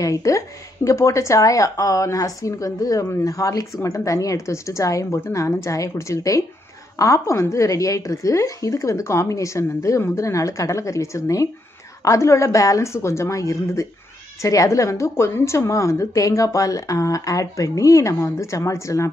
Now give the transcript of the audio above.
ஆகிட்டு இங்கே போட்ட சாயை நான் அஸ்வினுக்கு வந்து ஹார்லிக்ஸுக்கு மட்டும் தனியாக எடுத்து வச்சுட்டு சாயம் போட்டு நானும் சாயை குடிச்சிக்கிட்டேன். ஆப்பம் வந்து ரெடி ஆகிட்டு இருக்கு. இதுக்கு வந்து காம்பினேஷன் வந்து முந்தின நாள் கடலைக்கறி வச்சுருந்தேன். அதில் உள்ள பேலன்ஸு கொஞ்சமாக இருந்தது. சரி, அதில் வந்து கொஞ்சமாக வந்து தேங்காய் பால் ஆட் பண்ணி நம்ம வந்து சமாளிச்சிடலாம்.